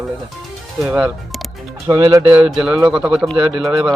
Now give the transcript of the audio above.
তো এবার সবাই মিলে ডিলারের কথা কইতাম যে ডিলার এবার।